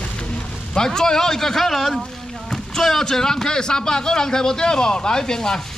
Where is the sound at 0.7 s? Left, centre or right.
Left.